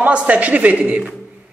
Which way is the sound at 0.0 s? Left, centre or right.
Right.